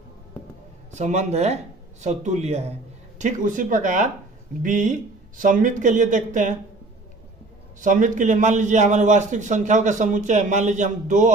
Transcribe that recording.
संबंध है, समतुल्य है। ठीक उसी प्रकार बी सममित के लिए देखते हैं। सममित के लिए मान लीजिए हमारे वास्तविक संख्याओं का समुच्चय है, मान लीजिए हम 2।